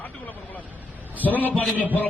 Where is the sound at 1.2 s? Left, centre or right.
Left.